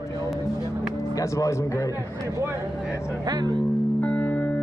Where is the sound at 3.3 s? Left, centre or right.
Right.